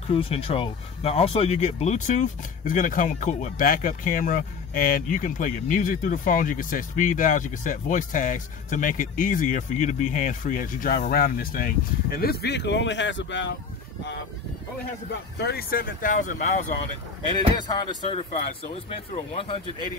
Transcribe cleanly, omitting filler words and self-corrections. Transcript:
Cruise control. Now also you get Bluetooth. It's going to come equipped with backup camera, and you can play your music through the phones. You can set speed dials, you can set voice tags to make it easier for you to be hands-free as you drive around in this thing. And this vehicle only has about 37,000 miles on it, and it is Honda certified, so it's been through a 180.